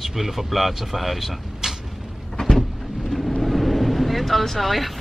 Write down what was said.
Spullen verplaatsen, verhuizen. Je hebt alles al, ja.